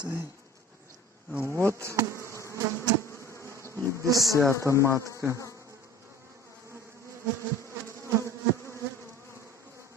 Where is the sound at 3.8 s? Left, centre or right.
Right.